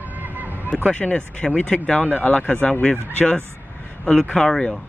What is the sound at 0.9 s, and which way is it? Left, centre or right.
Speech, left.